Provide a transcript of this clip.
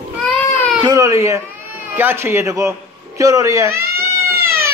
क्यों रो रही है? क्या चाहिए तेरे को? क्यों रो रही है?